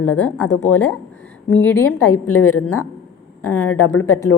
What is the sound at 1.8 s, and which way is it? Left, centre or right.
A woman's voice, left.